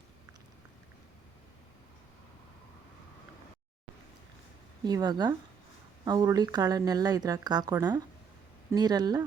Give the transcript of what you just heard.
ಇವಾಗ ಆ ಹುರುಳಿ ಕಾಳನ್ನೆಲ್ಲ ಇದ್ರಾಗ ಹಾಕೋಣ. ನೀರೆಲ್ಲ.